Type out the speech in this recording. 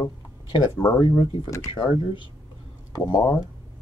Kenneth Murray, rookie for the Chargers. Lamar.